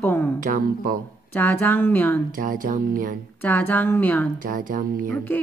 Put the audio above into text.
짬뽕. 짜장면. 짜장면. 짜장면. 짜장면. Okay.